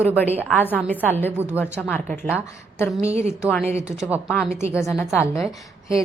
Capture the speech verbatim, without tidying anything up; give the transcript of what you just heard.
Everybody, आज आम्ही चाललोय बुधवारच्या मार्केटला. तर मी, रितू आणि रितूचे पप्पा, आम्ही तिघंजणं चाललोय. हे.